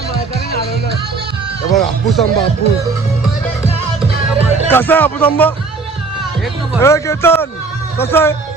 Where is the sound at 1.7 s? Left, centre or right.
Centre.